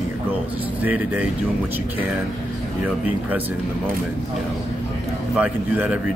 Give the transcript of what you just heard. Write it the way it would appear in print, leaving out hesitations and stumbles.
Your goals. It's day to day, doing what you can, being present in the moment. If I can do that every